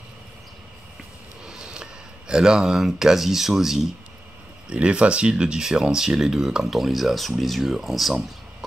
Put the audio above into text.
Elle a un quasi-sosie. Il est facile de différencier les deux quand on les a sous les yeux ensemble.